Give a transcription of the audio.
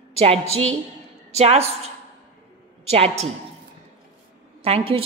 Chatterjee, chaste, chatty. Thank you.